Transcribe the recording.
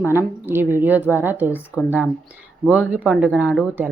మనం ఈ వీడియో ద్వారా తెలుసుకుందాం. భోగి పండుగ నాడు.